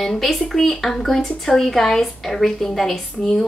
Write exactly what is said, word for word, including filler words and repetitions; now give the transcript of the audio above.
And basically, I'm going to tell you guys everything that is new.